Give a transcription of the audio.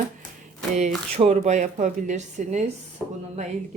Çorba yapabilirsiniz. Bununla ilgili.